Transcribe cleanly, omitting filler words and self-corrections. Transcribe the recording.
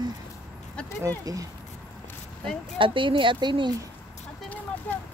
Atini. Okay. Thank you. Atini, atini. Atini, madam.